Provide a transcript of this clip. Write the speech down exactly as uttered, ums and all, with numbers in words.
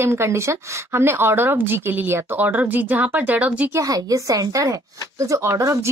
Same condition हमने order of जी के लिए लिया, तो ऑर्डर ऑफ जी जहां पर जेड ऑफ जी क्या है, ये सेंटर है, तो जो ऑर्डर ऑफ ji.